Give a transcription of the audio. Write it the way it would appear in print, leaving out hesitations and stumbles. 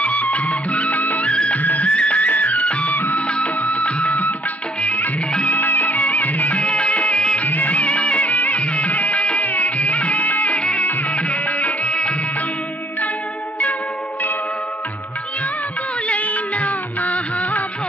యోగులైన.